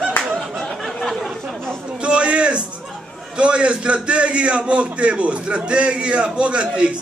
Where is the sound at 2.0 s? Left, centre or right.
Right.